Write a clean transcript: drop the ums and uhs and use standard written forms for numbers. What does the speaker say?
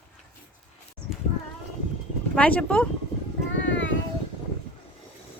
Bye చెప్పు.